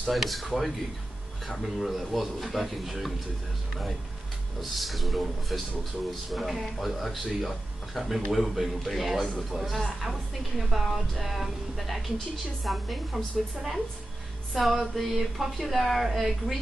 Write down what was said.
Status Quo gig. I can't remember where that was. It was back in June in 2008. It was just because we were doing all the festival tours. But I can't remember where we've been. We've been all over the place. I was thinking about that I can teach you something from Switzerland. So the popular